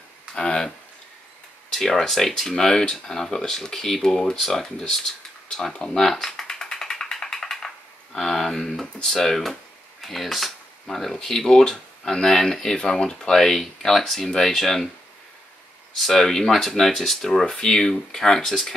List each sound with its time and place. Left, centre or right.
0.3 s a sound: centre
1.7 s speech: centre
5.5 s typing: centre
10.0 s speech: centre
16.0 s speech: centre